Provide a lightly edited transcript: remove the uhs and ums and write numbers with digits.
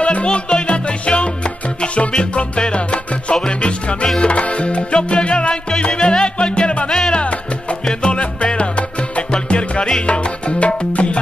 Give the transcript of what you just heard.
Del mundo y la traición hizo mil fronteras sobre mis caminos. Yo fui el galán que hoy vive de cualquier manera, sufriendo la espera de cualquier cariño.